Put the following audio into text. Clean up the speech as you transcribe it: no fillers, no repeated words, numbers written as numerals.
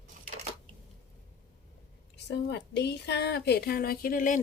สวัสดีค่ะ เพจฮานอยคิดเล่น